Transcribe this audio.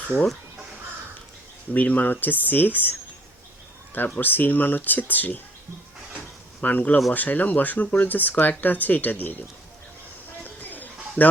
4, বির মান হচ্ছে 6, তারপর সির মান হচ্ছে 3। মানগুলো বসাইলাম, বসানোর পরে যে স্কোয়ারটা আছে এটা দিয়ে দেব।